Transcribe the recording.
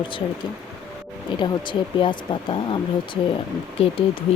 করছে আর কি। এটা হচ্ছে পেঁয়াজ পাতা, আমরা হচ্ছে কেটে ধুয়ে।